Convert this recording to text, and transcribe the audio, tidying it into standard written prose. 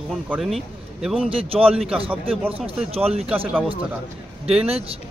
গ্রহণ করেনি এবং যে জল নিকাশ, সবথেকে বড় সমস্যা জল নিকাশের ব্যবস্থাটা, ড্রেনেজ।